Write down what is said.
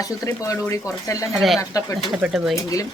ആശുപത്രി പോയതോടുകൂടി കുറച്ചെല്ലാം ഞങ്ങൾ നഷ്ടപ്പെട്ടു പോയി. എങ്കിലും.